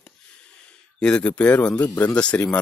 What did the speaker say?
இதுக்கு பேர் வந்து பிருந்தஸ்ரீ மரம்.